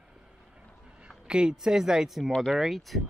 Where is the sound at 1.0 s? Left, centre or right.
Centre.